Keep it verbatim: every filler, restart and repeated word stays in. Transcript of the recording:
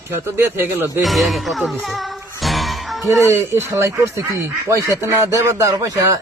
সে তো দিয়ে থেকে গেল, দেখি আগে কত দিছে। কে রে, এ শালাই করছে কি? পয়সা তো না দেবার দার পয়সা।